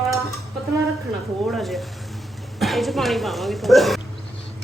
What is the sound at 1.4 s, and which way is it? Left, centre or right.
A man's voice, centre.